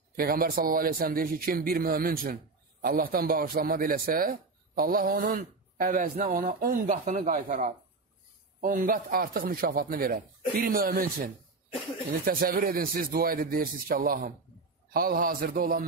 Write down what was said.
Peyğəmbər sallallahu aleyhi ve sellem deyir ki, kim bir mömin üçün Allahdan bağışlanma diləsə, Allah onun əvəzinə ona 10 qatını qaytarar. 10 qat artıq mükafatını verər. Bir mömin üçün. İndi təsəvvür edin, siz dua edib deyirsiniz ki, Allahım, hal-hazırda olan